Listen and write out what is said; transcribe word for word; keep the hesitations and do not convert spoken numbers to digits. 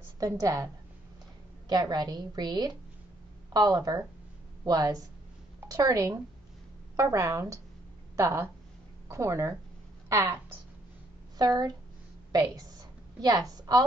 Than Deb. Get ready, read. Oliver was turning around the corner at third base. Yes,